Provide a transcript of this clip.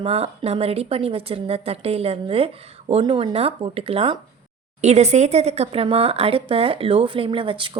நம்ம ரெடி பண்ணி வச்சுருந்த தட்டையிலேருந்து ஒன்று ஒன்றா போட்டுக்கலாம். இதை சேர்த்ததுக்கப்புறமா அடுப்பை லோ ஃப்ளேமில் வச்சுக்கோங்க.